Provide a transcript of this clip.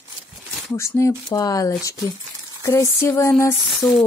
Ушные палочки, красивые носочки.